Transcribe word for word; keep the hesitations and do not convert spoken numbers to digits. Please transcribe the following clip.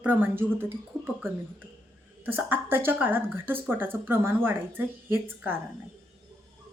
प्रमाण जे होतं ते खूप कमी होतं. तसं आत्ताच्या काळात घटस्फोटाचं प्रमाण वाढायचं हेच कारण आहे.